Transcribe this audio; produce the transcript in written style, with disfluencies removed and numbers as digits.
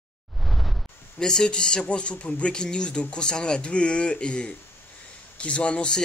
Mais salut, c'est Chaperon, on se retrouve pour une breaking news donc concernant la WWE et qu'ils ont annoncé.